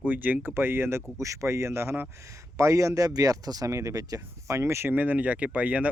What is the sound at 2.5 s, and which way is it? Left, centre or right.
Speech, right.